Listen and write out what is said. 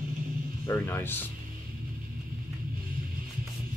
Very nice.